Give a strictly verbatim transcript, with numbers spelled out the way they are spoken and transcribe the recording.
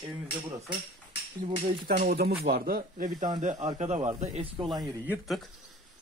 Evimiz de burası. Şimdi burada iki tane odamız vardı ve bir tane de arkada vardı. Eski olan yeri yıktık.